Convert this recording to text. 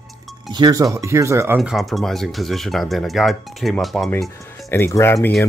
Here's an uncompromising position I'm in. A guy came up on me and he grabbed me in.